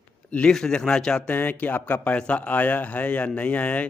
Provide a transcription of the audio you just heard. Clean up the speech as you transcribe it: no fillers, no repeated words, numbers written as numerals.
List देखना चाहते हैं कि आपका पैसा आया है या नहीं आया है।